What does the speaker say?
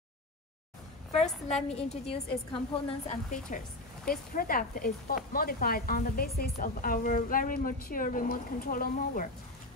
First, let me introduce its components and features. This product is modified on the basis of our very mature remote control lawnmower.